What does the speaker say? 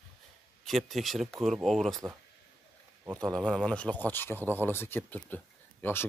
Kelib tekshirib ko'rib olaverasizlar. O'rtoqlar, mana shular qochishga xudo xolasa kelib turibdi. Yoshi.